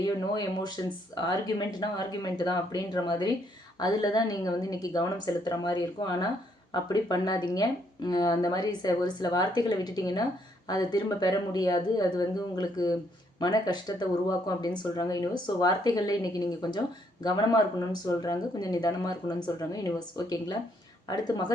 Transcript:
No emotions, ஆர்கியூமெண்ட்னா argument தான் அப்படின்ற மாதிரி அதில் தான் நீங்கள் வந்து இன்றைக்கி கவனம் செலுத்துகிற மாதிரி இருக்கும். ஆனால் அப்படி பண்ணாதீங்க. அந்த மாதிரி ஒரு சில வார்த்தைகளை விட்டுட்டிங்கன்னா அதை திரும்ப பெற முடியாது. அது வந்து உங்களுக்கு மன கஷ்டத்தை உருவாக்கும் அப்படின்னு சொல்கிறாங்க யூனிவர்ஸ். ஸோ வார்த்தைகளில் இன்றைக்கி நீங்கள் கொஞ்சம் கவனமாக இருக்கணும்னு சொல்கிறாங்க, கொஞ்சம் நிதானமாக இருக்கணும்னு சொல்கிறாங்க யூனிவர்ஸ். ஓகேங்களா? அடுத்து மகர.